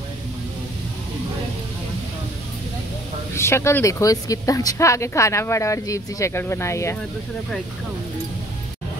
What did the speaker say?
शक्ल देखो इसकी, इतना अच्छा आगे खाना पड़ा और अजीब सी शक्ल बनाई है। मैं तो सिर्फ एक खाऊंगी।